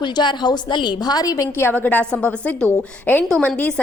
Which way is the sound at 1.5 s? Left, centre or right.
Left.